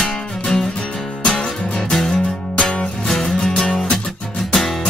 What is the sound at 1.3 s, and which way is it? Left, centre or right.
Music, left.